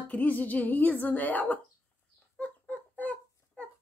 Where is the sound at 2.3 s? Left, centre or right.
Left.